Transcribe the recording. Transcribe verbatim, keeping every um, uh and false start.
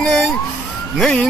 ney. Ney.